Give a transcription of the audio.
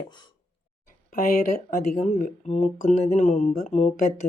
പയർ അധികം മൂക്കുന്നതിന് മുമ്പ്, മൂപ്പെത്തുന്നതിന്.